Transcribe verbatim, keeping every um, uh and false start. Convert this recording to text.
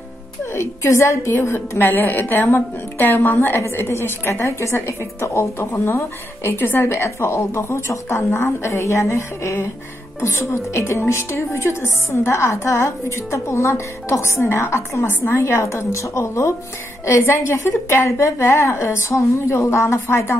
Gözəl bir deməli dərman, dərmanı əvəz edəcək qədər gözəl effekti olduğunu, gözəl bir ədva olduğu çoxdandan, yəni bu sübut edilmişdir. Vücud ısısında artaraq vücudda bulunan toksinlərin atılmasına yardımcı olub. Zəncəfil qəlbə və solunum yollarına faydalıdır.